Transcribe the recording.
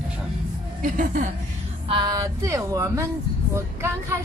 事儿。啊，对，我刚开。